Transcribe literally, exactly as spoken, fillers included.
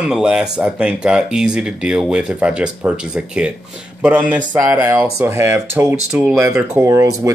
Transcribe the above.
Nonetheless, I think uh, easy to deal with if I just purchase a kit. But on this side, I also have toadstool leather corals with